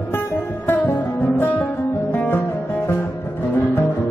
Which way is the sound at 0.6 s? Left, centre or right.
Left.